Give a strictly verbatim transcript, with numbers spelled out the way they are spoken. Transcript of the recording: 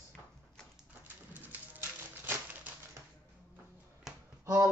Hall.